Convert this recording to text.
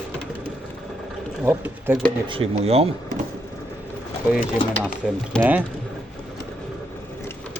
O, tego nie przyjmują. To jedziemy następne.